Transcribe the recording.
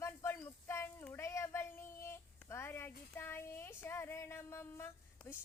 போல் முக்கண் உடையவள் நீயே, வாராகி தாயே சரணம் அம்மா.